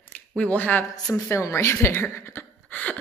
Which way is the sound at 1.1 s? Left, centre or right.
Left.